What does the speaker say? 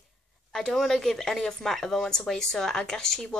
I don't want to give any of my other ones away, so I guess she